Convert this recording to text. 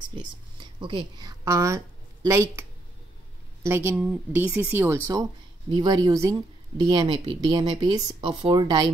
Please. Okay, like in DCC also we were using DMAP. DMAP is a 4-di.